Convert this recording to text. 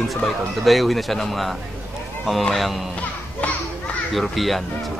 Sa Byton, dadayuhin na siya ng mga mamamayang European.